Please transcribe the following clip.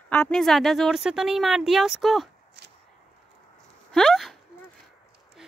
आपने ज़्यादा ज़ोर से तो नहीं मार दिया उसको? हाँ।